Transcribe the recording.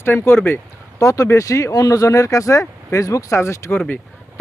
Time করবে তত বেশি অন্যজনের কাছে ফেসবুক সাজেস্ট করবে।